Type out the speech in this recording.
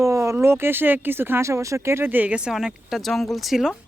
তো লোক এসে কিছু ঘাস অবশ্য কেটে দিয়ে গেছে, অনেকটা জঙ্গল ছিল।